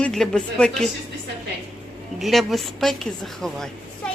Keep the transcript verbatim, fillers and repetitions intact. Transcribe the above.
Для безпеки, сто шістдесят п'ять. Для безпеки заховай.